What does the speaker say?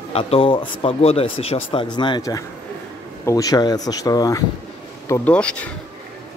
А то с погодой сейчас так, знаете, получается, что то дождь,